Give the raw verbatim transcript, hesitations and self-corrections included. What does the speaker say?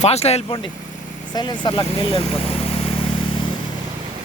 ఫాస్ట్లో వెళ్ళిపోండి, సైలెన్సర్లకు నీళ్ళు వెళ్ళిపోతుంది.